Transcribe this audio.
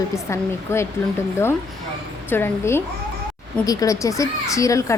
చూపిస్తాను మీకు ఎట్లుంటుందో చూడండి. ఇంక ఇక్కడ వచ్చేసి చీరలు.